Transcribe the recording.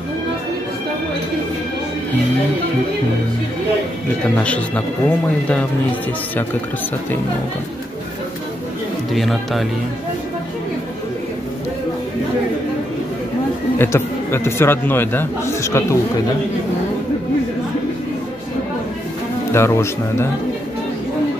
Это наши знакомые давние, здесь всякой красоты много. Две Натальи. Это все родное, да? Со шкатулкой, да? Дорожная, да?